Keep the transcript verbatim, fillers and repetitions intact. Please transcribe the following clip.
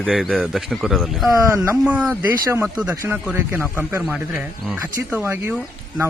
ಇದೆ ಇದೆ ದಕ್ಷಿಣ ಕೊರಿಯಾದಲ್ಲಿ? ಆ, ನಮ್ಮ ದೇಶ ಮತ್ತು ದಕ್ಷಿಣ ಕೊರಿಯಾಕ್ಕೆ ನಾವು ಕಂಪೇರ್ ಮಾಡಿದ್ರೆ ಖಚಿತವಾಗಿಯೂ ನಾವು.